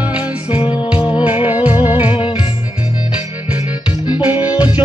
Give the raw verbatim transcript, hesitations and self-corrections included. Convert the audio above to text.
Mucho.